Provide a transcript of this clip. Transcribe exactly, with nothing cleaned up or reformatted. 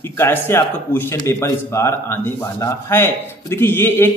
कि कैसे आपका क्वेश्चन पेपर इस बार आने वाला है। तो देखिए ये एक